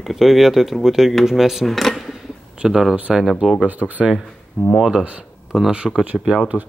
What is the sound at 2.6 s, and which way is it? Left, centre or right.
Speech, centre.